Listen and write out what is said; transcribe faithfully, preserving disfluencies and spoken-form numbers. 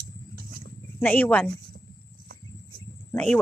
Naiwan. Naiwan.